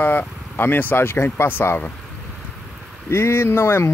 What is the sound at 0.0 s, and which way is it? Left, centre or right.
Speech, left.